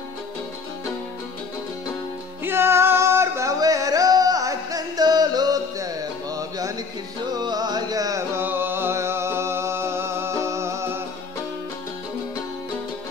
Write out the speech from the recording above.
Yar bawera kandalote babyan kisho.